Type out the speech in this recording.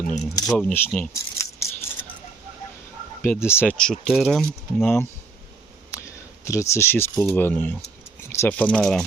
Зовнішній 54 на 36,5. Це фанера.